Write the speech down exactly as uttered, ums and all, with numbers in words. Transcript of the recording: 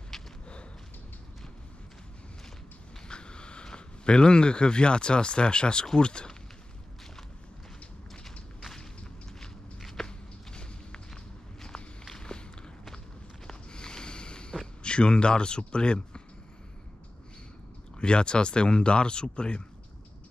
Pe lângă că viața asta e așa scurtă și un dar suprem, viața asta e un dar suprem.